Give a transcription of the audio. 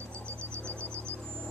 (no speech)